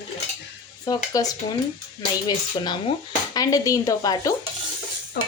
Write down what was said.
So ఒక్క spoon నెయ్యి వేసుకున్నాము. అండ్ దీంతో పాటు.